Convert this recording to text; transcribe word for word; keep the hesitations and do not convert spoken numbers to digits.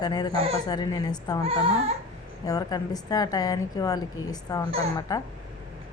అనేది కంపల్సరీ నేను ఇస్తూ ఉంటాను. ఎవరు కనిపిస్తే ఆ టయానికి వాళ్ళకి ఇస్తూ ఉంటాను అనమాట.